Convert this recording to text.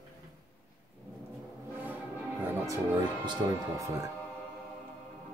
Not to worry, we're still in profit.